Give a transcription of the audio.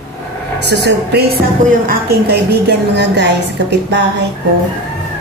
So, surpresa ko yung aking kaibigan, mga guys, kapitbahay ko.